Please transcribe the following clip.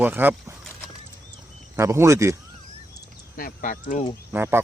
ครับ หน้าปากฮูเลยติ หน้าปากรู หน้าปาก